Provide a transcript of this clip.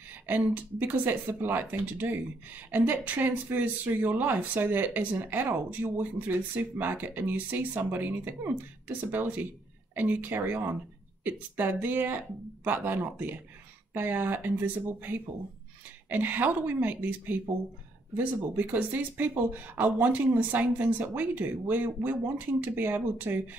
And because that's the polite thing to do. And that transfers through your life so that as an adult, you're walking through the supermarket and you see somebody and you think, disability, and you carry on. They're there, but they're not there. They are invisible people. And how do we make these people visible? Because these people are wanting the same things that we do. We're wanting to be able to